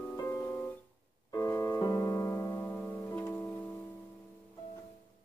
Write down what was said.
(no speech)